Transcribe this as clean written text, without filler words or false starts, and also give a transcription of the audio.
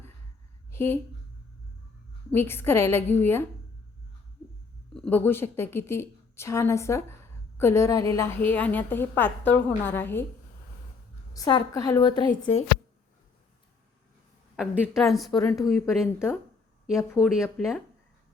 हे मिक्स करायला घेऊया. बघू शकता किती छान असं कलर आलेला आहे आणि आता हे पातळ होणार आहे. सारखं हलवत राहायचं आहे अगदी ट्रान्सपरंट होईपर्यंत या फोडी आपल्या.